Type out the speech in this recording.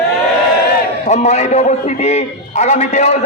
সম্মানিত উপস্থিতি, আগামীতেও।